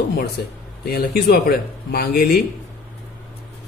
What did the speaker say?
મળશે. તો અહીંયા લખીશું આપણે માંગેલી.